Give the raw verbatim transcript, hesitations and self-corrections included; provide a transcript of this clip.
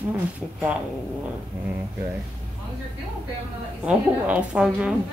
Okay. As long as you're feeling okay, I'm gonna let you stand up.